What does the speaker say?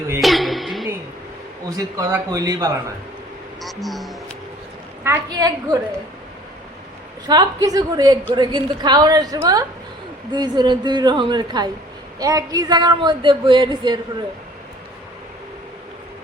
হয়ে গেছে, বুঝলি? উচিত কথা কইলেই পালা না। থাকি এক ঘরে, সব কিছু করে এক ঘরে, কিন্তু খাওয়ার সময় দুইজনে দুই রকমের খাই, একই জায়গার মধ্যে বয়ে রয়েছে। এরপরে।